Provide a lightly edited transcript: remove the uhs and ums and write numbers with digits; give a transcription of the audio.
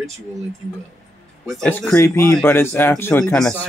Ritual, if you will. It's creepy, but it's actually kind of